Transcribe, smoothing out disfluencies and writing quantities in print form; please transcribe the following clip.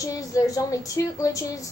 There's only two glitches.